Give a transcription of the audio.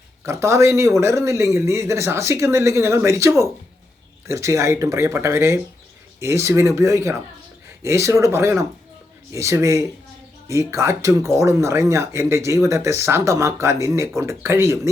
കർത്താവെ, നീ ഉണരുന്നില്ലെങ്കിൽ, നീ ഇതിനെ ശാസിക്കുന്നില്ലെങ്കിൽ ഞങ്ങൾ മരിച്ചു പോകും. തീർച്ചയായിട്ടും പ്രിയപ്പെട്ടവരെ, യേശുവിനെ ഉപയോഗിക്കണം. യേശുവിനോട് പറയണം, യേശുവേ, ഈ കാറ്റും കോളും നിറഞ്ഞ എന്റെ ജീവിതത്തെ ശാന്തമാക്കാൻ നിന്നെ കൊണ്ട് കഴിയും.